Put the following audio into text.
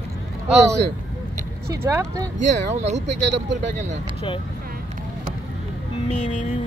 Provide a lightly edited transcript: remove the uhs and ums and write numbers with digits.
Oh, shit. She dropped it? Yeah, I don't know who picked that up and put it back in there. Trey. Me.